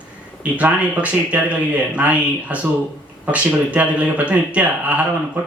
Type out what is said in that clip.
ಈ ಪ್ರಾಣಿ, ಪಕ್ಷಿ ಇತ್ಯಾದಿಗಳಿಗೆ, ನಾಯಿ, ಹಸು, ಪಕ್ಷಿಗಳು ಇತ್ಯಾದಿಗಳಿಗೆ ಪ್ರತಿನಿತ್ಯ ಆಹಾರವನ್ನು ಕೊಟ್ಟು.